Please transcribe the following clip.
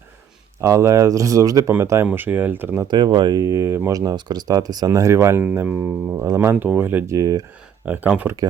Але завжди пам'ятаємо, що є альтернатива і можна скористатися нагрівальним елементом у вигляді камфорки.